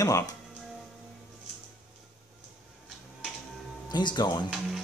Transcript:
Him up. He's going.